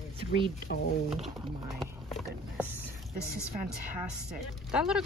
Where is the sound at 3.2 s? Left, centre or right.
Centre.